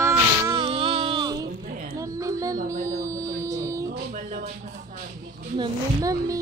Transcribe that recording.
Mami, mami. Mami, mami.